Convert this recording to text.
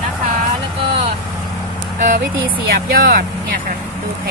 นะคะ แล้วก็ วิธีเสียบยอดเนี่ยค่ะ ดูแผ